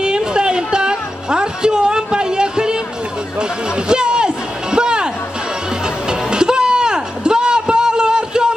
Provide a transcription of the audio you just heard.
Стоим так. Артем, поехали. Есть! Два! Два! 2 балла Артема.